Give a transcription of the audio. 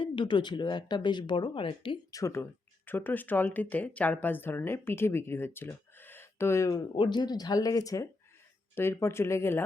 দুটো ছিল, একটা বেশ বড় আর একটি ছোট। ছোট স্টলটিতে 4-5 ধরনের পিঠে বিক্রি হচ্ছিল। তো ওর যেহেতু ঝাল লেগেছে, তো এরপর চলে গেলাম।